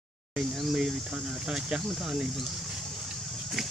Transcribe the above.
ណាមេឲ្យថតតាចាស់មកថតនេះវិញ។